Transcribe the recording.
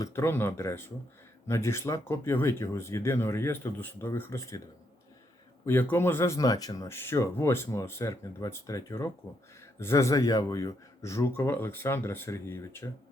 Електронну адресу надійшла копія витягу з Єдиного реєстру досудових розслідувань, у якому зазначено, що 8 серпня 2023 року за заявою Жукова Олександра Сергійовича.